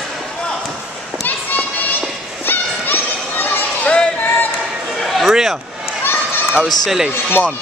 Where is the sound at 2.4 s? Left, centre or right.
Left.